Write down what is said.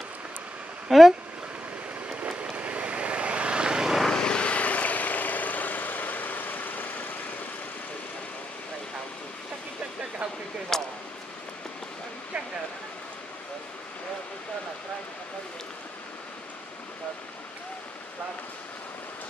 Lên.